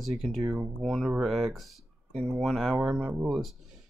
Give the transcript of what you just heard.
You can do 1 over x in 1 hour. My rule is.